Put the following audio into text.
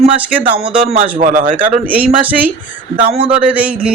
মাসকে দামোদর মাস বলা হয়, কারণ এই মাসেই দামোদরের এই।